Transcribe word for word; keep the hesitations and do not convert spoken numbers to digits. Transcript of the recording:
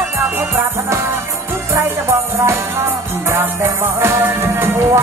อยากปรารถนาที่ใครจะบอกใครมาอยากได้มา